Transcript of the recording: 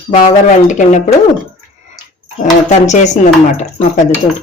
బావగారు వాళ్ళ ఇంటికి వెళ్ళినప్పుడు తను చేసిందనమాట మా పెద్ద తోటి.